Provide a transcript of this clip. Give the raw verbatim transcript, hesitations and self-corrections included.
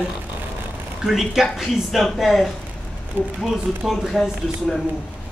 Que les caprices d'un père opposent aux tendresses de son amour.